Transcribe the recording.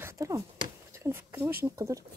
خطره كنت كنفكر واش نقدر.